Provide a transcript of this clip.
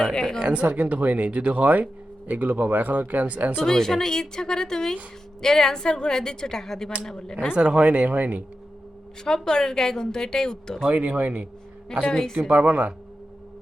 গায়ে গন্ধ। অ্যান্সার কিন্তু হয়নি, যদি হয় এগুলো পাবো। এখনো অ্যান্সার হয়নি। তুমি শোনো, ইচ্ছা করে তুমি এর অ্যান্সার ঘুরাই দিচ্ছ টাকা দিবা না বলে, না? অ্যান্সার হয়নি, হয়নি। সব বরের গায়ে গন্ধ, এটাই উত্তর। হয়নি, হয়নি। আচ্ছা, তুমি এটা হইছে। পারবা না?